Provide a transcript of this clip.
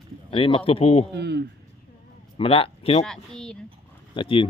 อันนี้หมากถั่วพู มะระขี้นก มะระจีน มะระจีน